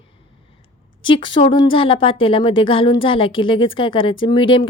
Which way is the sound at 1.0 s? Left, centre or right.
Centre.